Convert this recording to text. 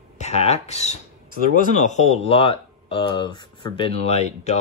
Packs. So there wasn't a whole lot of Forbidden Light.